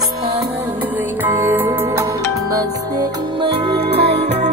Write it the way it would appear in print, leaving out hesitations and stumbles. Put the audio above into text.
Xa người yêu mà dễ mấy ai.